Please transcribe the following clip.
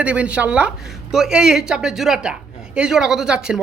দেবেন ইনশাল্লাহ। তো এই হচ্ছে আপনার জোড়াটা, এই জোড়া কত চাচ্ছেন?